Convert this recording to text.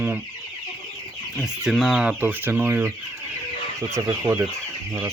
Стіна товщиною, що це виходить? Зараз.